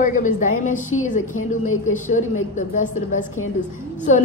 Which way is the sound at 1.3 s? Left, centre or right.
Left.